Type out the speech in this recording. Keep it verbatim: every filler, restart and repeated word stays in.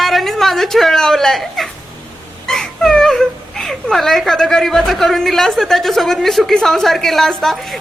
माझा छळ लावलाय. मला एखादा गरीबाचा करून दिला असता, त्याच्यासोबत मी सुखी संसार केला असता.